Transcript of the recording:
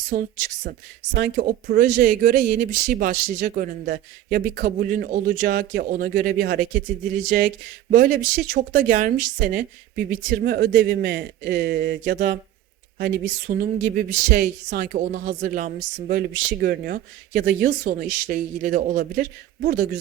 Sonuç çıksın. Sanki o projeye göre yeni bir şey başlayacak önünde. Ya bir kabulün olacak ya ona göre bir hareket edilecek. Böyle bir şey çok da gelmiş seni. Bir bitirme ödevi mi ya da hani bir sunum gibi bir şey, sanki ona hazırlanmışsın, böyle bir şey görünüyor. Ya da yıl sonu işle ilgili de olabilir. Burada güzel.